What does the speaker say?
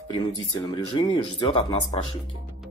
В принудительном режиме и ждет от нас прошивки.